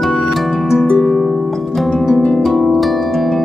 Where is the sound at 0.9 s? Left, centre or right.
Centre.